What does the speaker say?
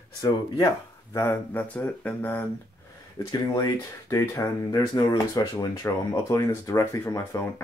So yeah, that's it. And then it's getting late, day 10. There's no really special intro. I'm uploading this directly from my phone.